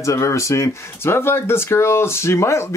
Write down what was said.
I've ever seen. As a matter of fact, this girl, she might be